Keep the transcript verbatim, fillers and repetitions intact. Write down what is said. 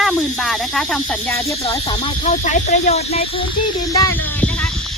ห้าหมื่น บาทนะคะทำสัญญาเรียบร้อยสามารถเข้าใช้ประโยชน์ในพื้นที่ดินได้เลยนะคะ